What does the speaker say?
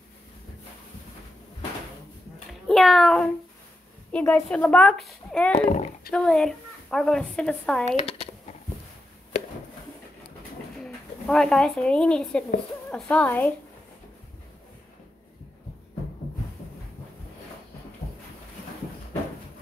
Now, you guys, so the box and the lid are going to sit aside. Alright guys, so you need to sit this aside.